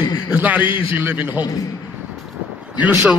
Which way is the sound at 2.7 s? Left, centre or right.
Centre.